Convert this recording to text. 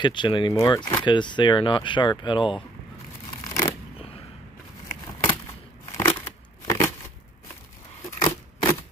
Kitchen anymore, it's because they are not sharp at all.